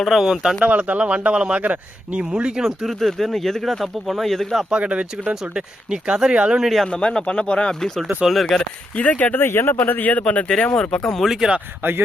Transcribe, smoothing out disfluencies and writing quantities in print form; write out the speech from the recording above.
சொல்கிறேன், உன் தண்டவாளத்தெல்லாம் வண்டவாளமாக்குறேன், நீ முழிக்கணும் திருத்து திருன்னு, எதுக்குடா தப்பு பண்ணோம், எதுக்குடா அப்பா கிட்ட வச்சுக்கிட்டேன்னு சொல்லிட்டு நீ கதறி அளவுனடி, அந்த மாதிரி நான் பண்ண போறேன் அப்படின்னு சொல்லிட்டு சொல்லிருக்காரு. இதை கேட்டதை என்ன பண்றது ஏது பண்றது தெரியாம ஒரு பக்கம் முழிக்கிறா. ஐயோ.